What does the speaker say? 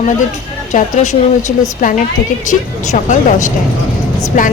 আমাদের যাত্রা শুরু হয়েছিল এসপ্ল্যানেড থেকে ঠিক সকাল 10টায়।